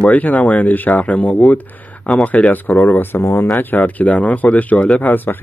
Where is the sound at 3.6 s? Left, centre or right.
Left.